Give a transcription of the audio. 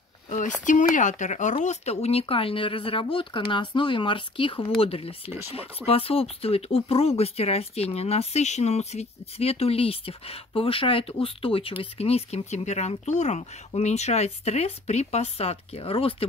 Стимулятор роста, уникальная разработка на основе морских водорослей. Способствует упругости растения, насыщенному цвету листьев, повышает устойчивость к низким температурам, уменьшает стресс при посадке. Рост.